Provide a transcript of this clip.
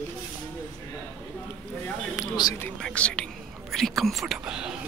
You see the back seating, very comfortable.